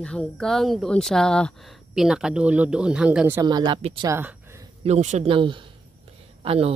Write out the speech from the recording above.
Hanggang doon sa pinakadulo doon, hanggang sa malapit sa lungsod ng ano.